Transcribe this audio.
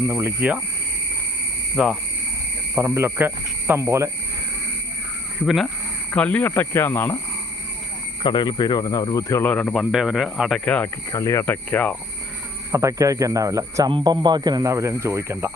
എന്ന് വിളിക്കുക. ഇതാ പറമ്പിലൊക്കെ ഇഷ്ടം പോലെ. ഇതിന് കളിയട്ടയ്ക്ക എന്നാണ് കടകളിൽ പേര് പറയുന്നത്. അവർ ബുദ്ധിയുള്ളവരാണ്. പണ്ടേ അവർ അടയ്ക്ക ആക്കി കളിയടയ്ക്ക. അടയ്ക്കായ്ക്ക് എന്നാ വില, ചമ്പമ്പാക്കിന് എന്നാ വിലയെന്ന് ചോദിക്കണ്ട.